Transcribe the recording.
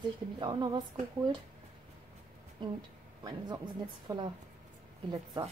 Sich nämlich auch noch was geholt. Und meine Socken sind jetzt voller Glitzer.